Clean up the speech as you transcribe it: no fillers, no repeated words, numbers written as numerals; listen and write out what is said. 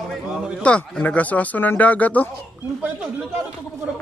Ta, nagasaso ng dagat oh.